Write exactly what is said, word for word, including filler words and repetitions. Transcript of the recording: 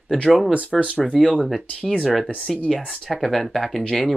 The drone was first revealed in a teaser at the C E S tech event back in January.